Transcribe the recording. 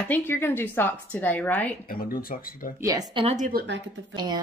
I think you're going to do socks today, right? Am I doing socks today? Yes, and I did look back at the